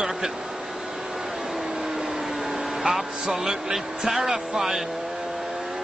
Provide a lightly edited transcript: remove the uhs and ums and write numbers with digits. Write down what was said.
Circuit. Absolutely terrifying.